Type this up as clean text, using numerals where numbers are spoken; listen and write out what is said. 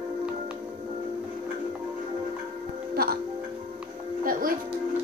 But with